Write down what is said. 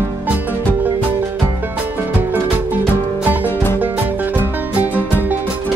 (no speech)